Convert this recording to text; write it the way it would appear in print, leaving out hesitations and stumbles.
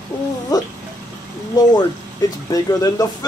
Lord, it's bigger than the